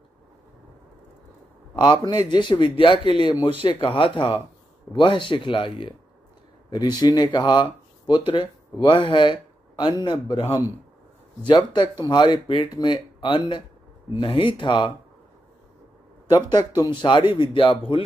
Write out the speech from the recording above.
आपने जिस विद्या के लिए मुझसे कहा था वह सिखलाइए। ऋषि ने कहा, पुत्र, वह है अन्न ब्रह्म। जब तक तुम्हारे पेट में अन्न नहीं था तब तक तुम सारी विद्या भूल।